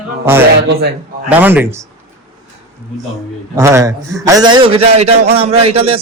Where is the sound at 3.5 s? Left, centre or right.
Centre.